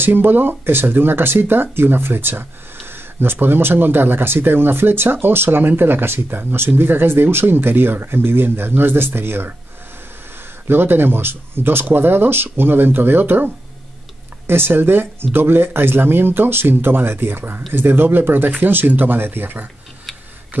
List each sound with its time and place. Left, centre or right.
0.0 s speech: right
10.7 s speech: right
14.5 s speech: right